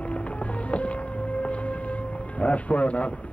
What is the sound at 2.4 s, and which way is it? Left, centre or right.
Speech, left.